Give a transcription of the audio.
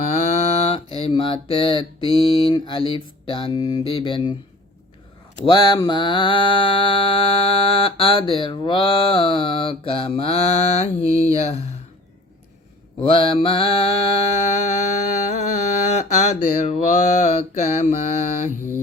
এই মাতে তিন আলিফ টান দিবেন। ওয়ামা আদরাকা মা হিয়া, ওয়ামা আদরাকা মা।